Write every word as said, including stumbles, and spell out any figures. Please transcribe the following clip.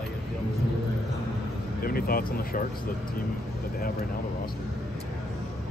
I get feeling. Do you have any thoughts on the Sharks, the team that they have right now, the roster?